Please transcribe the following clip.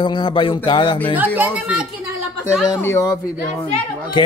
Son esas bayuncadas, men. No tiene máquina, la pasamos. Te ve mi office, viejón. ¿Qué?